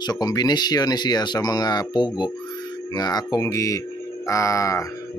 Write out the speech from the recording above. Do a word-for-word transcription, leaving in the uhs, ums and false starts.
So kombinasyon ni siya sa mga pugo nga akong gi ah,